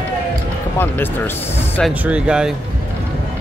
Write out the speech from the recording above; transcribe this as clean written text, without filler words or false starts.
Come on, Mr. Century guy.